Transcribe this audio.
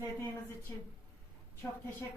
İzlediğiniz için çok teşekkür.